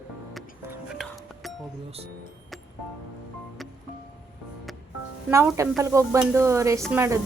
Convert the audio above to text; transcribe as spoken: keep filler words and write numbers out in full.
ನಾವು ಟೆಂಪಲ್ಗೆ ಹೋಗಿ ಬಂದು ರೆಸ್ಟ್ ಮಾಡಿದ್ವಿ.